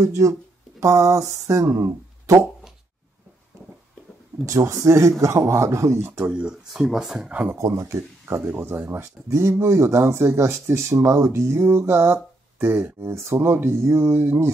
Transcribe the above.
90%女性が悪いという、すいません。こんな結果でございました。DV を男性がしてしまう理由があって、その理由に